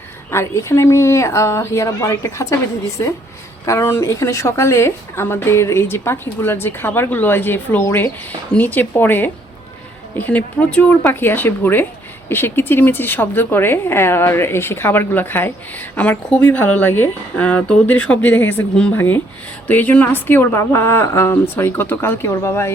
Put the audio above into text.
আর এখানে আমি হিয়ার আব্বু আরেকটা খাঁচা বেঁধে দিছে, কারণ এখানে সকালে আমাদের এই যে পাখিগুলার যে খাবারগুলো হয় যে ফ্লোরে নিচে পড়ে, এখানে প্রচুর পাখি আসে ভোরে, এসে কিচিরমিচির শব্দ করে আর এসে খাবারগুলো খায়। আমার খুবই ভালো লাগে। তো ওদের শব্দে দেখা গেছে ঘুম ভাঙে। তো এই জন্য আজকে ওর বাবা, সরি গতকালকে ওর বাবা।